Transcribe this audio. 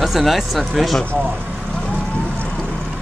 That's a nice fish.